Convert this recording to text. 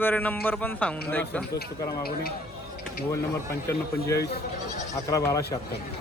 वगैरे नंबर पण सांगून द्या एकदा. Santosh Tukaram आगोणे, mobile number 9545111276.